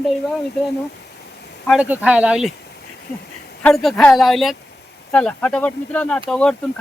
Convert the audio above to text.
मंडळी बघा मित्रांनो, हाडकं खायला लागले, हाडकं खायला लागल्यात. चला फटाफट मित्रांनो, आता वरतून.